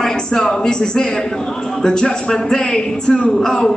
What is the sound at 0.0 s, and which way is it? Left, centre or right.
A man's voice, centre.